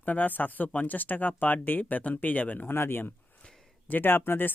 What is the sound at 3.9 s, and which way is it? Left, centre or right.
Speech, left.